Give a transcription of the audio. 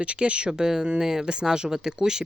Щоб не виснажувати кущі.